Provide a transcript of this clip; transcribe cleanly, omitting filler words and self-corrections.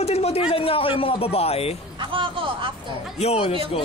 Model-modelan nga kayo mga babae. Ako, after. Yo, let's go.